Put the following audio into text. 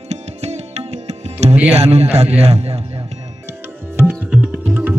तोडी आणून टाकल्या.